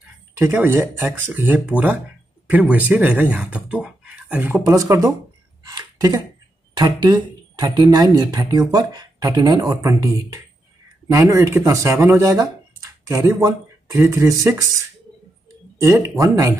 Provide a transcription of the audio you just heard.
ठीक है, ये एक्स ये पूरा फिर वैसे ही रहेगा यहाँ तक। तो अब इनको प्लस कर दो, ठीक है, 30 39, ये 30 ऊपर 39 और 28, 9 और 8 कितना 7 हो जाएगा, कैरी 1 3 3 6 8 1 9।